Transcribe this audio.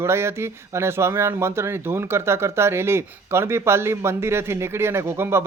જોડાઈ હતી અને સ્વામિનારાયણ મંત્રની ધૂન કરતાં કરતાં રેલી કણબીપાલ્લી મંદિરેથી નીકળી અને ઘોઘંબા.